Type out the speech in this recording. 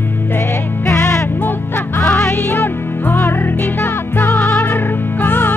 Tekään, mutta aion harkita tarkkaan.